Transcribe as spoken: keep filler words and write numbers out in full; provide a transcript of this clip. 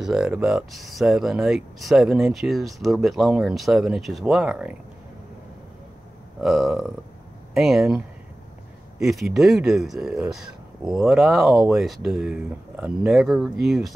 Is that about seven, eight, seven inches, a little bit longer than seven inches wiring. Uh, and if you do do this, what I always do, I never use